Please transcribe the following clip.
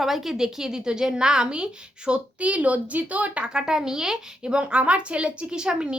সবাইকে দেখিয়ে দিত যে না, আমি সত্যি লজ্জিত টাকাটা নিয়ে এবং আমার ছেলের চিকিৎসা আমি।